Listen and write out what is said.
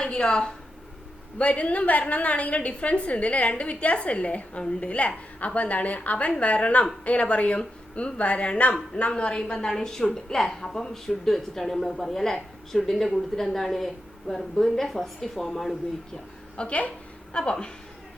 ആണെങ്കിലോ, വരുന്നും വരണം എന്നാണെങ്കിലും ഡിഫറൻസ് ഉണ്ട് അല്ലേ? രണ്ട് വ്യത്യാസമല്ലേ? ഉണ്ട് അല്ലേ? അപ്പൊ എന്താണ്? അവൻ വരണം എങ്ങനെ പറയും? വരണം. ണം എന്ന് പറയുമ്പോൾ എന്താണ്? ഷുഡ് അല്ലേ? അപ്പം ഷുഡ് വെച്ചിട്ടാണ് നമ്മൾ പറയുക അല്ലേ? ഷുഡിന്റെ കൂട്ടത്തിൽ എന്താണ്? വെർബിന്റെ ഫസ്റ്റ് ഫോമാണ് ഉപയോഗിക്കുക. ഓക്കെ, അപ്പം.